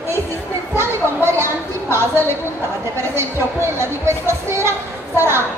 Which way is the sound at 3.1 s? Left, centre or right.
Right.